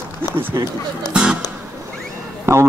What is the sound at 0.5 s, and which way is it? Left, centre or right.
Speech, right.